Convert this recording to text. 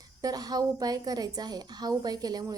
तर हा उपाय करायचा आहे. हा उपाय केल्यामुळे.